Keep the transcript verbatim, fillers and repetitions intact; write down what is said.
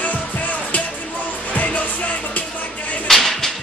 Downtown, snapping rules, ain't no shame up in my game.